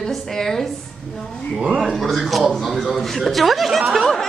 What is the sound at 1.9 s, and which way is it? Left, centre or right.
Speech, centre.